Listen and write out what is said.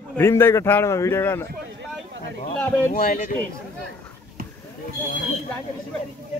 Rim दाइको ठाडोमा video गर्न।